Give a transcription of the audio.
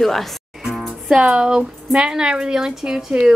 To us. So Matt and I were the only two to